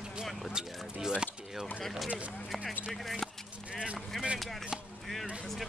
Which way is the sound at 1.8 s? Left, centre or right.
Centre.